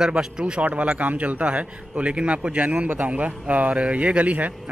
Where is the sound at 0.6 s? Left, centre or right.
Right.